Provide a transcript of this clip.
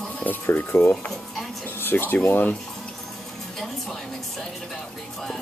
That's pretty cool. 61. That's why I'm excited about Reclast.